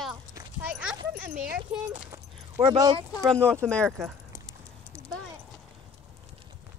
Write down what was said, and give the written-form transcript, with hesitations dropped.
Like, I'm from American. We're both from North America. But.